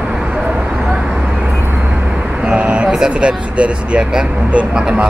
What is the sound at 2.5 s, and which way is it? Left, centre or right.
Vehicle, centre.